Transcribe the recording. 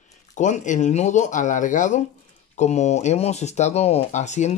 con el nudo alargado, como hemos estado haciendo.